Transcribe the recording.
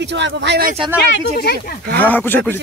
पीछे आगो भाई, भाई चंदा भाई पीछे पीछे। हाँ हाँ, कुछ है, कुछ।